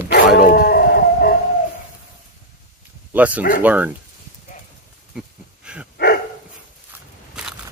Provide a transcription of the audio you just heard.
Titled Lessons Learned.